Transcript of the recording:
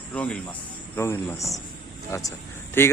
রঙিন মাছ। রঙিন মাছ। আচ্ছা, ঠিক।